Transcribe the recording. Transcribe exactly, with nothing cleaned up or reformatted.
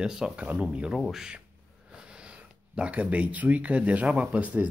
Sau ca nu miroși. Dacă bei țuică, deja păstrezi.